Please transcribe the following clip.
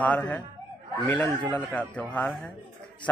है, मिलन जुलन का त्यौहार है।